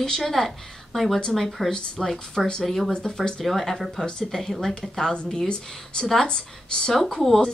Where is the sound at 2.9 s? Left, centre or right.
Centre.